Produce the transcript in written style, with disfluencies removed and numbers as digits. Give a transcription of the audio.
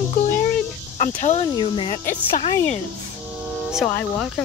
Uncle Aaron? I'm telling you, man, it's science. So I walk up.